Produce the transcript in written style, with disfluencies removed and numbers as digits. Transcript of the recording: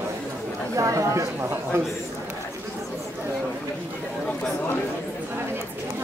Ja.